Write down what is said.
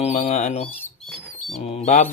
Mga ano, baboy.